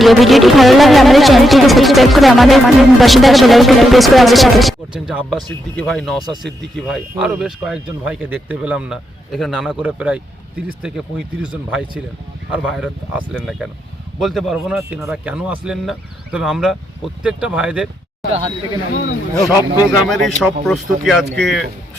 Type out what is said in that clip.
ভিডিওটি ভালো লাগলে আমাদের চ্যানেলটিকে সাবস্ক্রাইব করে আমাদের পাশে থাকা বেল আইকনটি প্রেস করে আমাদের সাথে করছেন যে আব্বাস সিদ্দিকী ভাই, নওশাদ সিদ্দিকী ভাই, আরও বেশ কয়েকজন ভাইকে দেখতে পেলাম না। এখানে নানা করে প্রায় 30 থেকে 35 জন ভাই ছিলেন, আর ভাইরা আসলেন না কেন বলতে পারবো না তেনারা কেন আসলেন না। তবে আমরা প্রত্যেকটা ভাইদের সব প্রোগ্রামেরই সব প্রস্তুতি আজকে।